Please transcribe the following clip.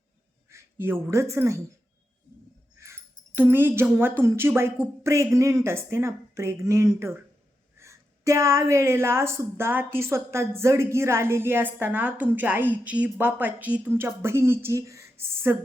एवढंच नाही, तुम्ही जेव्हा तुमची बायको प्रेग्नेंट असते ना, प्रेग्नेंट, त्या वेळेला सुद्धा ती स्वतः जडगीर आलेली असताना तुमच्या आईची, बापाची, तुमच्या बहिणीची.